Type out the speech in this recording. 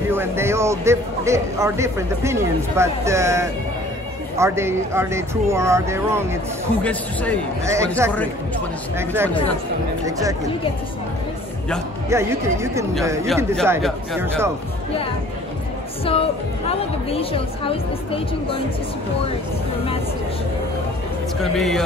And they all are different opinions, but are they true or are they wrong? It's Who gets to say which one is correct, which one is not? Exactly. You get to say this. Yeah. Yeah, you can decide it yourself. Yeah. So how are the visuals? How is the staging going to support your message? It's going to be.